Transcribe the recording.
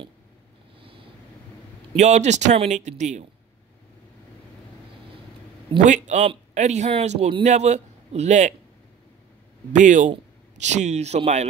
Y'all just terminate the deal. Eddie Hearns will never let Bill choose somebody.